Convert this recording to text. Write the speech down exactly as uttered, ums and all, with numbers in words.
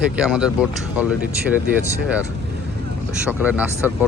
থেকে আমাদের boat already ছেড়ে দিয়েছে। আর সকালে নাস্তার পর।